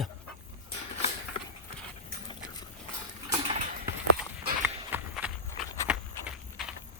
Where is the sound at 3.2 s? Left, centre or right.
Centre.